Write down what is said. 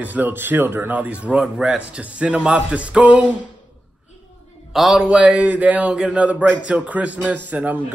These little children, all these rugrats, just send them off to school all the way. They don't get another break till Christmas, and I'm